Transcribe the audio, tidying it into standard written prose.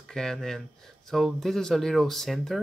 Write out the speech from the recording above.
Scan. And so this is a little center.